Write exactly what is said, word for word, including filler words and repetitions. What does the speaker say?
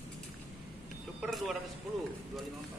Super dua ratus sepuluh, dua lima empat.